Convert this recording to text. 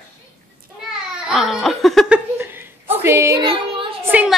No. Oh. Sing. Sing.